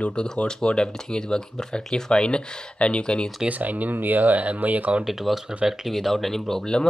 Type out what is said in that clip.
Bluetooth hotspot, everything is working perfectly fine, and you can easily sign in via Mi account. It works perfectly without any problem.